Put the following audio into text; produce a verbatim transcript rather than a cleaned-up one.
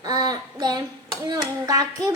ആ, ദേ, ഇത് ഉണ്ടാക്കി.